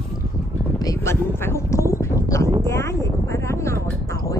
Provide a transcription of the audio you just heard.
Bị bệnh phải hút thuốc, lạnh giá gì cũng phải ráng ngồi, tội.